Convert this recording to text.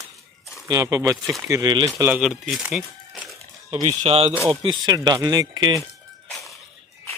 यहाँ पे बच्चों की रेलें चला करती थी। अभी शायद ऑफिस से डालने के।